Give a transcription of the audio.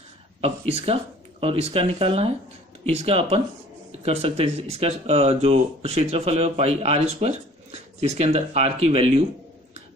अब इसका और इसका निकालना है, तो इसका अपन कर सकते हैं, इसका जो क्षेत्रफल है वो पाई are square, जिसके अंदर आर की वैल्यू।